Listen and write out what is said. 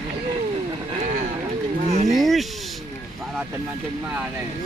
Wis. Pak Raden mancing maneh.